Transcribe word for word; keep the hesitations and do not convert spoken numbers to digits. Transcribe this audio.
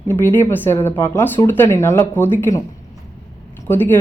இப்போ இடியப்பம் செய்கிறத பார்க்கலாம். சுடு தண்ணி நல்லா கொதிக்கணும். கொதிக்க.